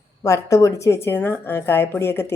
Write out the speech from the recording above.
വറുത്ത് പൊടിച്ച് വെച്ചിരുന്ന കായപ്പൊടിയൊക്കെ.